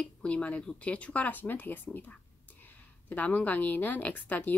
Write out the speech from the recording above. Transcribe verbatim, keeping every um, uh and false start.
본인만의 노트에 추가를 하시면 되겠습니다. 남은 강의는 엑스.